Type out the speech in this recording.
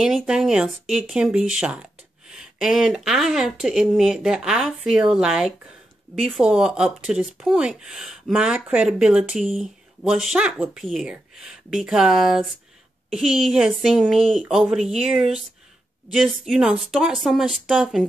Anything else, it can be shot. And I have to admit that I feel like before up to this point, my credibility was shot with Pierre because he has seen me over the years just, you know, start so much stuff and